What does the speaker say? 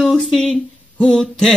Sin.